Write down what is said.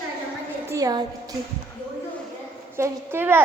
Bitti ya, bitti. Ya bitti ben.